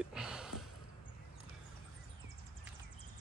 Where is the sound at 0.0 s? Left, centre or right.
Centre.